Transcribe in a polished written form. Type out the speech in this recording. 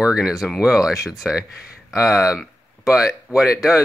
Organism will, I should say. But what it does